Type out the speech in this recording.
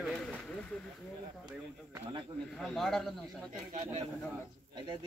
మనకు బార్డర్లో ఉన్నాం సార్. అయితే.